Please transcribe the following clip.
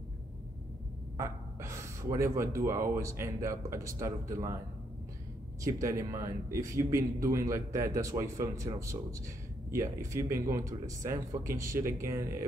Whatever I do, I always end up at the start of the line. Keep that in mind. If you've been doing like that, that's why you fell in Ten of Swords. Yeah, if you've been going through the same fucking shit again.